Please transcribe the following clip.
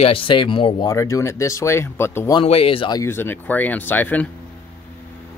I save more water doing it this way, but the one way is I'll use an aquarium siphon.